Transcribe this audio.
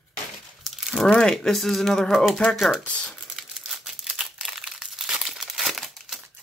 Alright, this is another Ho-Oh Pack Arts.